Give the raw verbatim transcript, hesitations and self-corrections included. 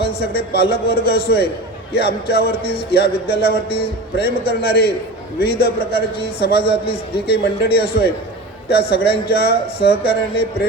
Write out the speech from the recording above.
आपण सगळे पालकवर्ग असोय की आमच्यावरती, या विद्यालयावरती प्रेम करणारे विविध प्रकारची समाजातली जी काही मंडळी असोय, त्या सगळ्यांच्या सहकार्याने प्रे.